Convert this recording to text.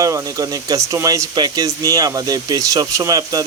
অনেক অনেক customise package নিয়ে আমাদের পেজ সবসময় আপনাদের।